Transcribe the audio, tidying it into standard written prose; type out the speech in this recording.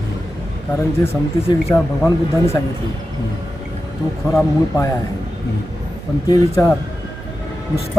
कारण जे समतेचे विचार भगवान बुद्धांनी सांगितले तो खरा मूळ पाया आहे. पण ते विचार नुसता.